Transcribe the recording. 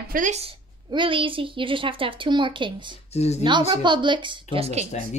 For this, really easy. You just have to have two more kings. This is the Not republics, just kings.